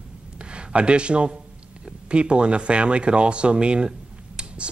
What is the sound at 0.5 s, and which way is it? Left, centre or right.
Speech, right.